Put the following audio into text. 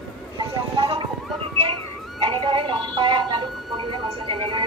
আজি আপোনালোক সকলোকে এনেদৰে লগ পাই, আপোনালোক সকলোৰে মাজত এনেদৰে।